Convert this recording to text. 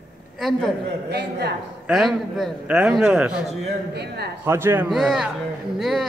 Enver. Enver. Enver. Enver. Hacı Enver. Hacı Enver. Ne.